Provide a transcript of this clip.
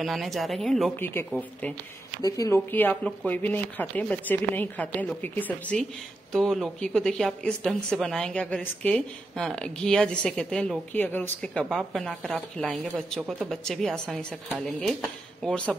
बनाने जा रही हूँ लौकी के कोफ्ते। देखिए लौकी आप लोग कोई भी नहीं खाते हैं, बच्चे भी नहीं खाते हैं लौकी की सब्जी। तो लौकी को देखिए आप इस ढंग से बनाएंगे, अगर इसके घिया जिसे कहते हैं लौकी, अगर उसके कबाब बनाकर आप खिलाएंगे बच्चों को तो बच्चे भी आसानी से खा लेंगे और सब।